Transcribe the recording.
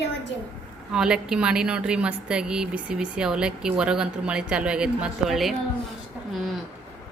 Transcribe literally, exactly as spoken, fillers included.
ಅವಲಕ್ಕಿ ಮಾಡಿ ನೋಡ್ರಿ ಮಸ್ತಾಗಿ ಬಿಸಿ ಬಿಸಿ ಅವಲಕ್ಕಿ. ಹೊರಗಂತೂ ಮಳೆ ಚಾಲು ಆಗೈತೆ ಮತ್ತೆ ಒಳ್ಳೆ. ಹ್ಞೂ.